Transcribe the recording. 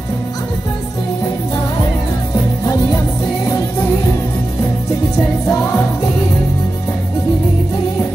I'm the first in line. Honey, I'm still free. Take a chance on me. If you need me.